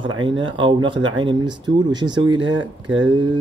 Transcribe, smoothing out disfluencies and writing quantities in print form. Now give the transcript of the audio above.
عينه أو ناخذ عينه من ال stool، وش نسوي لها؟